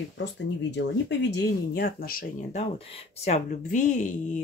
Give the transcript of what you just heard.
Просто не видела ни поведения, ни отношения, да, вот вся в любви и.